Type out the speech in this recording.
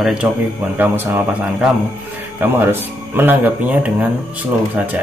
Merecoki hubungan kamu sama pasangan kamu, kamu harus menanggapinya dengan slow saja.